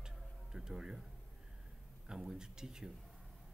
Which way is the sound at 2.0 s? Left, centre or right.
Centre.